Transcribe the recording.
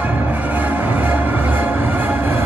(no speech)